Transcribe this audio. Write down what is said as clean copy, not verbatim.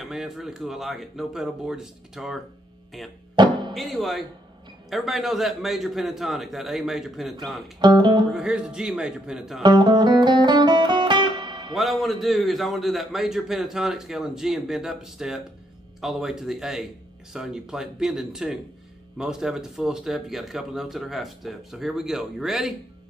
Man, it's really cool. I like it. No pedal board, just guitar, amp. Anyway, everybody knows that major pentatonic, that A major pentatonic. Here's the G major pentatonic. What I want to do is I want to do that major pentatonic scale in G and bend up a step all the way to the A. So you play it bend in tune. Most of it the full step. You got a couple of notes that are half step. So here we go. You ready?